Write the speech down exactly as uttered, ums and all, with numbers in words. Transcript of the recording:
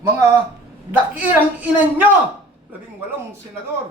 Mga dakilang ina nyo! Labing walong senador.